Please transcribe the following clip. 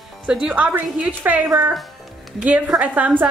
So do Aubrie a huge favor. Give her a thumbs up.